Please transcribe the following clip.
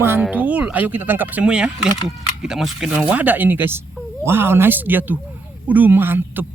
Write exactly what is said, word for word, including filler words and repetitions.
Mantul. Ayo kita tangkap semua ya. Lihat tuh, kita masukin dalam wadah ini guys. Wow, nice dia tuh. Waduh, mantep.